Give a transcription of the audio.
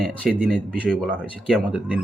সেই দিনের বিষয়ে বলা হয়েছে, কিয়ামতের দিন।